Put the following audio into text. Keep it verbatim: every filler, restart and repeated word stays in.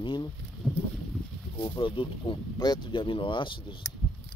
Amino, com o produto completo de aminoácidos.